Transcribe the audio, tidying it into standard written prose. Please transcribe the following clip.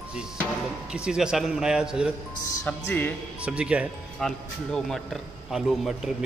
जी। सालन किस चीज़ का सालन बनाया है हजरत? सब्जी। सब्जी क्या है? आलू मटर। आलू मटर।